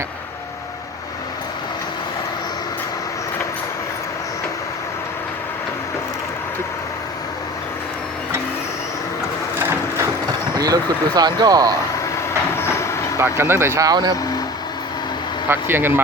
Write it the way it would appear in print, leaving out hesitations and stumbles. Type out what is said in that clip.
วันนี้รถขุดดูซานก็ ตักกันตั้งแต่เช้านะครับ พักเที่ยงกันมา